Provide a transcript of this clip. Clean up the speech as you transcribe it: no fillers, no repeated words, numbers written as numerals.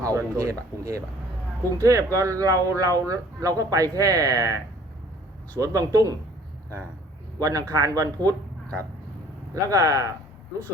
เอากรุงเทพอะกรุงเทพอะ กรุงเทพก็เราก็ไปแค่ สวนบางตุ้ง อ่า วันอังคารวันพุธ ครับ แล้วก็ รู้สึก